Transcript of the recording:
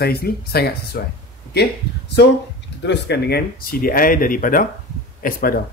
Saiz ni sangat sesuai. Okay, so teruskan dengan CDI daripada Espada.